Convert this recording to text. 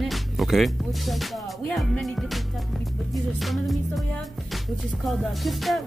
Okay. Which, like, we have many different types of meats, but these are some of the meats that we have, which is called kifta,